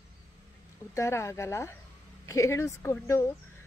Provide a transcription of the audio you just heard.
ಉದ್ಧಾರ ಆಗಲ್ಲ. ಕೇಳಿಸ್ಕೊಂಡು.